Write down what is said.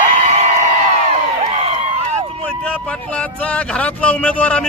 आज मोहिते पाटलाचा घरातला उमेदवार आम्ही.